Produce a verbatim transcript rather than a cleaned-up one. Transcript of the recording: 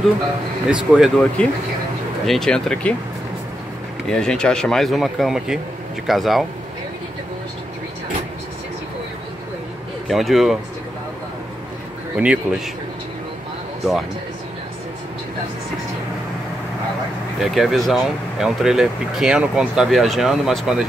Nesse corredor aqui, a gente entra aqui e a gente acha mais uma cama aqui de casal, que é onde o, o Nicolas dorme. E aqui a visão, é um trailer pequeno quando está viajando, mas quando a